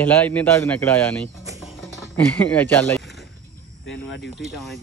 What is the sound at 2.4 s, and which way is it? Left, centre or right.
Speech, centre.